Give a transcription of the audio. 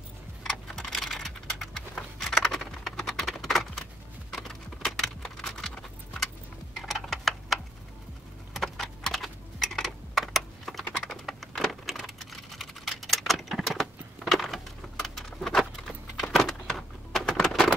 (no speech)